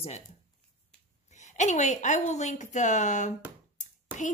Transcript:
It. Anyway, I will link the paint.